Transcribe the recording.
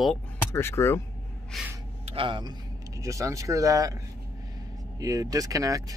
Bolt or screw. You just unscrew that. You disconnect.